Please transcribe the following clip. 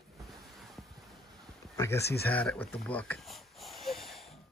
I guess he's had it with the book.